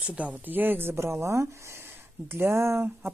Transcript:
Сюда вот я их забрала для